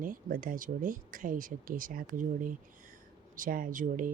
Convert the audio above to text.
બધા જોડે ખાઈ શકીએ, શાક જોડે, ચા જોડે.